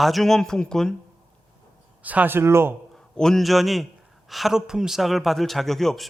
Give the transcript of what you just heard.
가중원 품꾼 사실로 온전히 하루 품삯을 받을 자격이 없습니다.